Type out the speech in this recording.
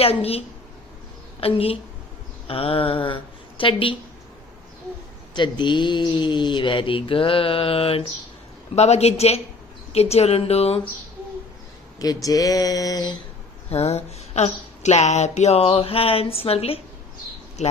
ಅಂಗಿ ಅಂಗಿ, ಚಡ್ಡಿ ಚಡ್ಡಿ, ವೆರಿ ಗುಡ್. ಬಾಬಾ ಗೆಜ್ಜೆ ಗೆಜ್ಜೆ ಒಲುಂಡು ಗೆಜ್ಜೆ. ಹಾ, clap your hands ಮಲ್ಪ್ಲೆ.